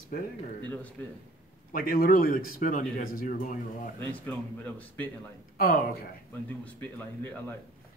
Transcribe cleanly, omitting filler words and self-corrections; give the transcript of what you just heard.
Spitting or? They were spitting. Like they literally like spit on you guys as you were going in the locker They ain't spit on me, but they was spitting like. Oh, okay. When dude was spitting, like he like.